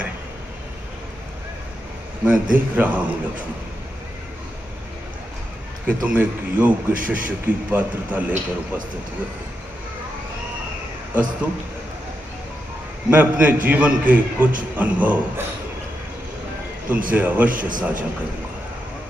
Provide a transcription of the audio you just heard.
मैं देख रहा हूं लक्ष्मण कि तुम एक योग्य शिष्य की पात्रता लेकर उपस्थित हुए हो। अस्तु, मैं अपने जीवन के कुछ अनुभव तुमसे अवश्य साझा करूंगा।